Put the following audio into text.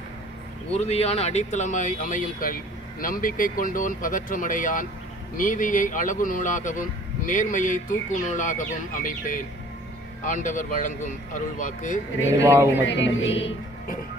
உறுதியான அடித்தளமாய் அமையும் கல். நம்பிக்கை கொண்டோன் பதற்றமடையான். நீதியை அளவு நூலாகவும் நேர்மையை தூக்கு நூலாகவும் அமைப்பேன். ஆண்டவர் வழங்கும் அருள்வாக்கு. இறைவா உமக்கு நன்றி.